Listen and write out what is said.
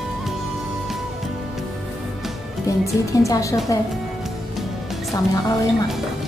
点击添加设备，扫描二维码。